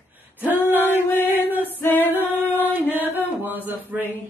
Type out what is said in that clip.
To lie with a sailor, I never was afraid.